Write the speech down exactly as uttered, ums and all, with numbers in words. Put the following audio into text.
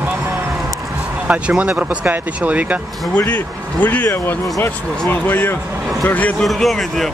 А чому не пропускаєте чоловіка? Ну, волі, волі, от, ви бачите, во, во є, то ж є дурдом іде.